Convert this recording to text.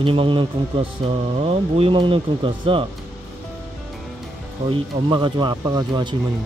분유 먹는 꿈 꿨어? 모유 먹는 꿈 꿨어? 거의 엄마가 좋아 아빠가 좋아 질문인데.